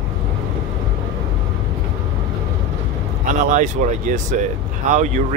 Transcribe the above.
Analyze what I just said. How you